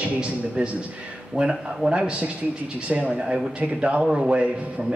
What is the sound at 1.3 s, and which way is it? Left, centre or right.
Music, right.